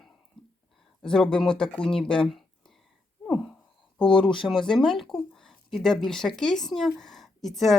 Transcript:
Зробимо таку ніби, ну, поворушимо земельку, піде більше кисня, і це.